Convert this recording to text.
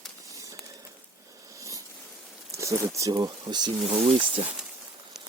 Серед цього осіннього листя.